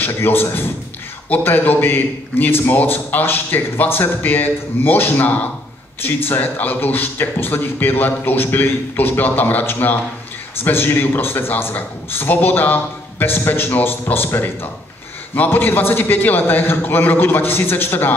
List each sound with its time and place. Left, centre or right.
0.0 s a man's voice: left